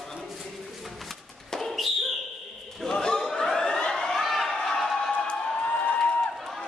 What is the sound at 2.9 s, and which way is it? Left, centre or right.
Chatter, centre.